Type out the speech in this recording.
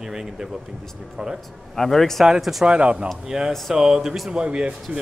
Engineering and developing this new product. I'm very excited to try it out now. Yeah, so the reason why we have two